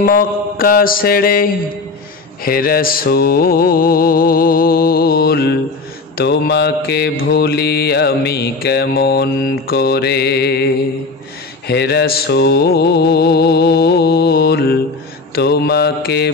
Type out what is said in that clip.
মক্কা ছেড়ে হে রাসূল, তোমাকে ভুলি আমি কেমন করে? হে রাসূল, তোমাকে।